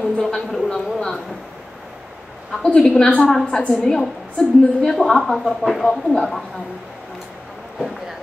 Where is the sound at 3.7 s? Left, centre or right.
Centre.